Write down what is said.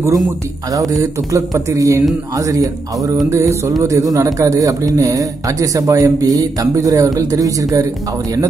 குருமூர்த்தி, அதாவது துக்ளக் பத்திரிகையின் ஆசிரியர், அவர் வந்து சொல்வது எதுவும் நடக்காது அப்படின்னு ராஜ்யசபா எம்பி தம்பிதுரை அவர்கள் தெரிவிச்சிருக்காரு. அவர் என்ன